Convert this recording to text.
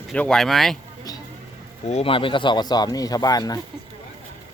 ยกไหวไหม โอ้มาเป็นกระสอบกระสอบนี่ชาวบ้านนะ